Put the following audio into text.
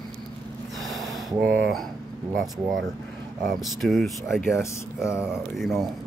Lots of water. Stews, I guess, you know.